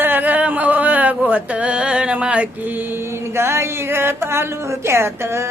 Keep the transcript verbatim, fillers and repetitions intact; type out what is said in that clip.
ग मव गोतन मालकीन गाई ग तालुक्यात.